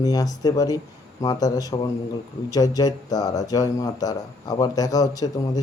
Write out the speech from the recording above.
নিয়ে আসতে পারি। মা তারা সবার মঙ্গল করুক। জয় জয় তারা, জয় মা তারা। আবার দেখা হচ্ছে তোমাদের।